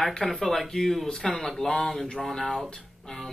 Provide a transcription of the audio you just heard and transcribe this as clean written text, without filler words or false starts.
I kind of felt like you, it was kind of like long and drawn out.